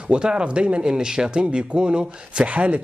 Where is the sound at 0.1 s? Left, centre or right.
Right.